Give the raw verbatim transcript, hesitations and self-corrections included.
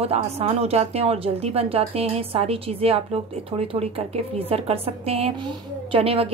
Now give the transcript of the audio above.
आसान हो जाते हैं और जल्दी बन जाते हैं। सारी चीज़ें आप लोग थोड़ी थोड़ी करके फ्रीज़र कर सकते हैं। चने वगैरह।